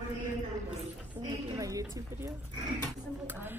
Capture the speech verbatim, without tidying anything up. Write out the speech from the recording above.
My YouTube video.